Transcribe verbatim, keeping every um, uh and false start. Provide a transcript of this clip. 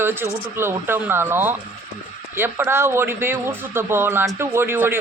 வச்சு வீட்டுக்குள்ளே விட்டோம்னாலும் எப்படா ஓடி போய் ஊர் சுற்ற போகலான்ட்டு ஓடி ஓடி.